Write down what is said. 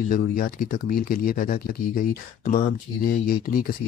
ज़रूरियात की तकमील के लिए पैदा की गई तमाम चीज़ें ये इतनी कसीर।